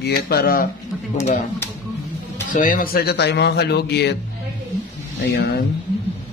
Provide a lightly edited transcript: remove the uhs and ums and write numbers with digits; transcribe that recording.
Para bongga. So ayan, mag-start na tayo mga kalugit. Ayan.